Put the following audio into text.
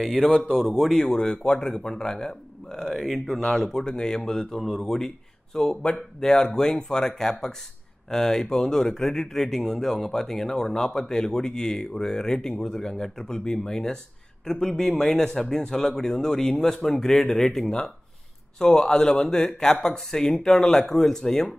21 கோடி ஒரு குவார்ட்டருக்கு பண்ணுறாங்க. இன்ட்டு 4 போட்டுங்க, 80-90 கோடி. So but they are going for a capex. இப்போ வந்து ஒரு கிரெடிட் ரேட்டிங் வந்து அவங்க பார்த்தீங்கன்னா ஒரு 47 கோடிக்கு ஒரு ரேட்டிங் கொடுத்துருக்காங்க, BBB-. BBB- அப்படின்னு சொல்லக்கூடியது வந்து ஒரு investment great rating தான். ஸோ அதில் வந்து கேபக்ஸ் இன்டர்னல் அக்ரூவல்ஸ்லையும்.